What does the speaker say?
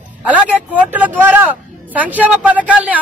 అలాగే కోర్టుల ద్వారా సంక్షేమ పథకాల్ని.